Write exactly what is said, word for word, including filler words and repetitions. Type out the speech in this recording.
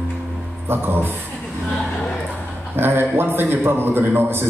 Fuck off. Uh, one thing you're probably going to notice is